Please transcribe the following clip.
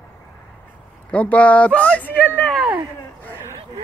Kom Paps. Waar is julle?